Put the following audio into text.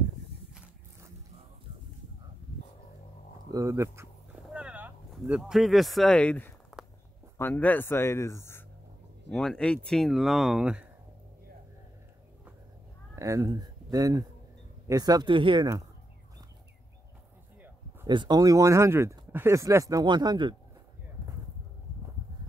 So the previous side on that side is 118 long, and then it's up to here now. It's only 100. It's less than 100.